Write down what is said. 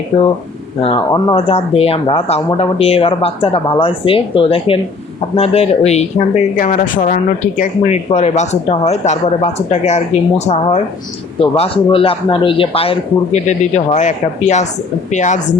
একটু অন্য জাত দিই আমরা, তাও মোটামুটি এবার বাচ্চাটা ভালো হয়েছে। তো দেখেন আপনাদের ওইখান থেকে ক্যামেরা সরানোর ঠিক 1 মিনিট পরে বাছুরটা হয়। তারপরে বাছুরটাকে আর কি মোছা হয়। তো বাছুর হলে আপনার ওই যে পায়ের খুর কেটে দিতে হয়, একটা পেঁয়াজ পেঁয়াজ।